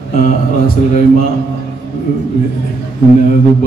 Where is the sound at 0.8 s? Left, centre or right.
Left.